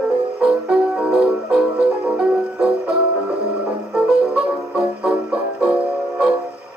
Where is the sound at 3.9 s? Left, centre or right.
Centre.